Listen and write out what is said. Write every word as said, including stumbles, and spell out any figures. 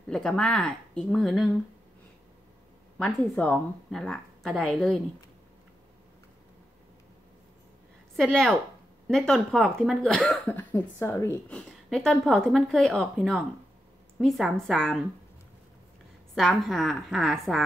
แล้วก็มาอีกมื้อหนึ่ง วันที่สองนั่นละก็ได้เลยนี่ เสร็จแล้วในต้นพอกที่มันเกิด sorry ในต้นพอกที่มันเคยออกพี่น้อง มีสามสาม สามห้าห้าสาม